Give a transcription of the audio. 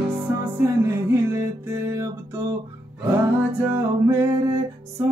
सांसें नहीं लेते अब तो, आ जाओ मेरे।